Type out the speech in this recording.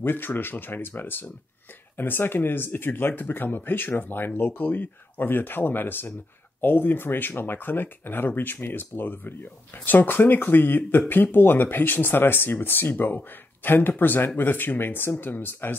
with traditional Chinese medicine. And the second is, if you'd like to become a patient of mine locally or via telemedicine, all the information on my clinic and how to reach me is below the video. So clinically, the people and the patients that I see with SIBO tend to present with a few main symptoms as